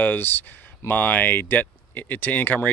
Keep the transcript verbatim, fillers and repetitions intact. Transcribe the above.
My debt to income ratio.